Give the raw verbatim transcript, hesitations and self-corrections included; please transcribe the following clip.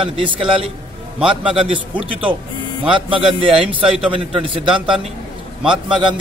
తీసుకెళ్లాలి. మహాత్మా గాంధీ స్ఫూర్తితో, మహాత్మా గాంధీ అహింసాయుతమైనటువంటి సిద్ధాంతాన్ని, మహాత్మా గాంధీ.